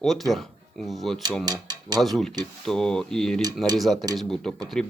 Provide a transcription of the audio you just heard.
Отвір в цьому в газульки, то і нарізати різьбу, то потрібно.